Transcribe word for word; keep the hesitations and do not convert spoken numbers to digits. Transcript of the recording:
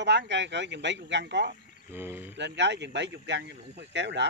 Bán cây cỡ chừng bảy chục găng có. Ừ. Lên cái chừng bảy chục găng cũng kéo đã.